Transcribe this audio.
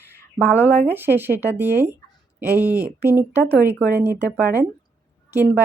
ভালো লাগে সে সেটা দিয়েই এই পিনিকটা তৈরি করে নিতে পারেন, কিংবা।